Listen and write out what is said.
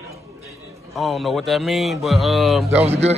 I don't know what that means, but that was a good.